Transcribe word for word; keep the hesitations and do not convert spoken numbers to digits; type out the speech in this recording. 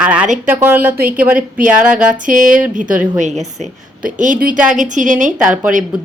আর আরেকটা করলা তো একেবারে পেয়ারা গাছের ভিতরে হয়ে গেছে। তো এই দুইটা আগে চিড়ে নেই, তারপরে।